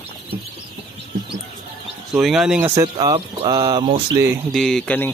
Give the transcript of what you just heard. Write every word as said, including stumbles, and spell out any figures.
So ingani nga setup, uh, mostly di kaning.